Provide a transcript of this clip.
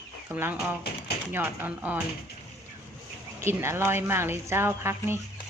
ก่ำลังออกยอดอ่อนๆ กิ๋นอร่อยมากเลยเจ้าผักนี่